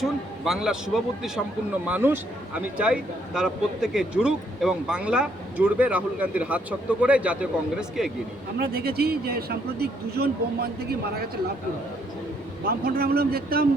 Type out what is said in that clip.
বাংলার শুভবুদ্ধি সম্পূর্ণ মানুষ, আমি চাই তারা প্রত্যেকে জুড়ুক এবং বাংলা জুড়বে রাহুল গান্ধীর হাত শক্ত করে জাতীয় কংগ্রেসকে এগিয়ে নিয়ে। আমরা দেখেছি যে সাম্প্রতিক দুজন বোম বানতে গিয়ে মারা গেছে লাভপুর। বামফ্রন্টের আমলে আমি দেখতাম।